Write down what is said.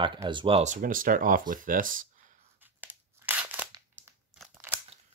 As well. So we're going to start off with this.